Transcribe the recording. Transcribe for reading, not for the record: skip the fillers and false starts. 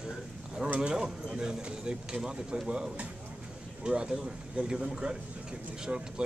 I don't really know. I mean, they came out, they played well. We were out there. We got to give them credit. They showed up to play.